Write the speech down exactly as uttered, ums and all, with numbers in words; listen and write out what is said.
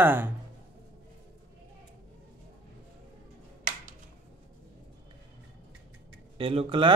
Yellow colour.